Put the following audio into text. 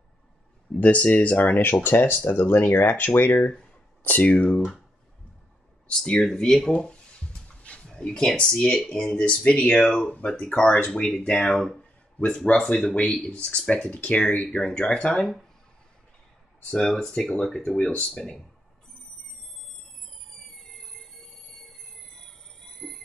This is our initial test of the linear actuator to steer the vehicle. You can't see it in this video, but the car is weighted down with roughly the weight it is expected to carry during drive time. So let's take a look at the wheels spinning.